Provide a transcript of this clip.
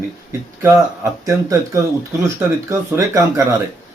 इतका अत्यंत इतकं उत्कृष्ट आणि इतकं सुरेख काम करणार आहे.